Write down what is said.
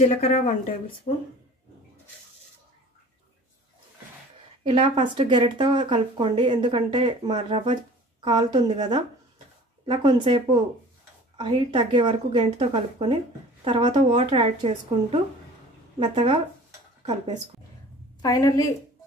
జీలకర్ర 1 table spoon. ఇలా first గెరిటతో కలుపుకోండి, ఎందుకంటే మా రవ్వ కాలుతుంది కదా. ఇలా కొంతసేపు హీట్ తగ్గే వరకు గెంటితో కలుపుకొని తర్వాత వాటర్ యాడ్ చేసుకుంటూ మెత్తగా కలిపేసుకో. ఫైనల్లీ.